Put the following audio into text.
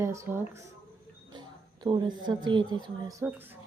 Sauce थोडंसंच घ्यायचं आहे soya sauce.